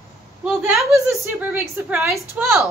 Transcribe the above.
Well, that was a super big surprise. 12.